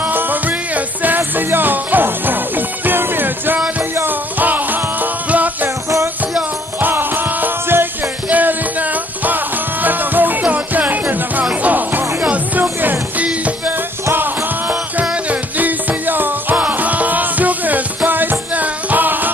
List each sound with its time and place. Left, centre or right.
0.0 s music: right
6.8 s music: right